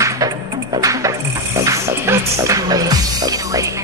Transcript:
Let's get away. Get away.